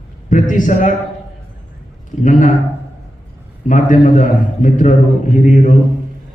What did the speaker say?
ಪ್ರತಿ ಸಲ ನನ್ನ ಮಾಧ್ಯಮದ ಮಿತ್ರರು, ಹಿರಿಯರು.